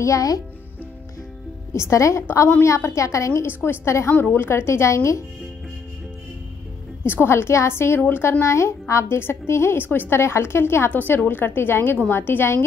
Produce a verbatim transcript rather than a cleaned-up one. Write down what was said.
लिया है इस तरह। तो अब हम यहाँ पर क्या करेंगे, इसको इस तरह हम रोल करते जाएंगे। इसको हल्के हाथ से ही रोल करना है। आप देख सकते हैं इसको इस तरह हल्के हल्के हाथों से रोल करते जाएंगे, घुमाते जाएंगे।